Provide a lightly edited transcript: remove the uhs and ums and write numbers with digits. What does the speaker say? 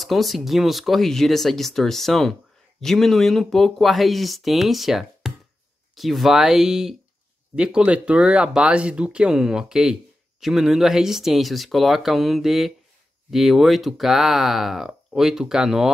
Conseguimos corrigir essa distorção diminuindo um pouco a resistência que vai de coletor à base do Q1, ok? Diminuindo a resistência, você coloca um de 8K, 8K9.